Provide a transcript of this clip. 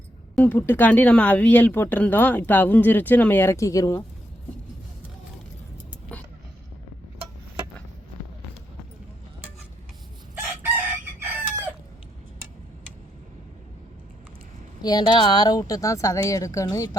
புட்டுக்காண்டி நம்ம அவியல் போட்டிருந்தோம். இப்போ அவிஞ்சிருச்சு, நம்ம இறக்கிக்கிருவோம். ஏன்டா ஆற விட்டு தான் சதையை எடுக்கணும். இப்போ.